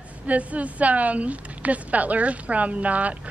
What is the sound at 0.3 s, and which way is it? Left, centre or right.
A woman's voice, right.